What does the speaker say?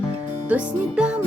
До сніданку.